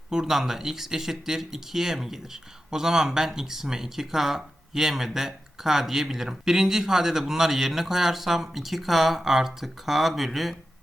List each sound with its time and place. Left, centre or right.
0.1 s speech: centre